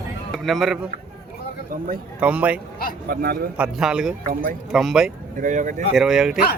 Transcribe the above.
Number? 90. 90. 14. 14. 90. 90. 21. 21.